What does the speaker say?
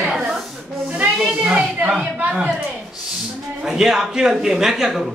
सुनाई नहीं दे रहा इधर, ये बात कर रहे हैं। ये आपकी गलती है, मैं क्या करूं?